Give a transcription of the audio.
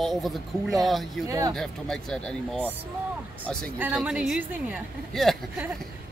Over the cooler, you don't have to make that anymore. Smart. I think you take And I'm going to this. Use them here. Yeah.